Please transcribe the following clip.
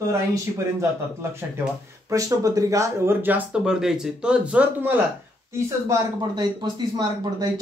80 पर्यंत जातात, लक्षात ठेवा. प्रश्नपत्रिकावर जास्त भर द्यायचे. तर जर तुम्हाला 30च मार्क पडतायत, 35 मार्क पडतायत.